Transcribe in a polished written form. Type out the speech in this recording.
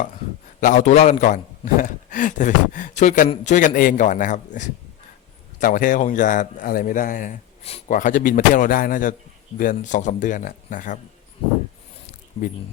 เราเอาตัวรอดกันก่อน ช่วยกันช่วยกันเองก่อนนะครับ ต่างประเทศคงจะอะไรไม่ได้นะ กว่าเขาจะบินมาเที่ยวเราได้น่าจะเดือน2-3 เดือนนะครับ บิน